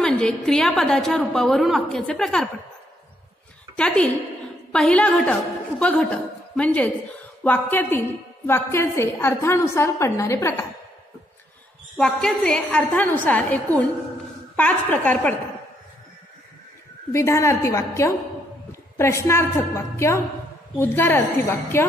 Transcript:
म्हणजे क्रियापदाच्या रूपावरून वाक्याचे प्रकार पडतात. त्यातील पहिला घटक उपघटक म्हणजेच वाक्याचे अर्थानुसार पडणारे प्रकार. वाक्याचे अर्थानुसार एकूण 5 प्रकार पडतात. विधानार्थी वाक्य, प्रश्नार्थक वाक्य, उद्गारार्थी वाक्य.